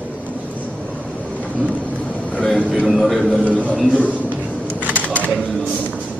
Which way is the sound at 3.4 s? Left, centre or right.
Left.